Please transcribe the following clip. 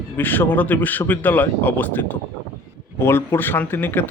বিশ্বভারতী বিশ্ববিদ্যালয় অবস্থিত। বোলপুর শান্তিনিকেতন।